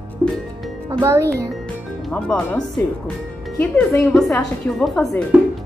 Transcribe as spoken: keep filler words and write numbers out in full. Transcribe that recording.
Uma bolinha. Uma bola, é um círculo. Que desenho você acha que eu vou fazer?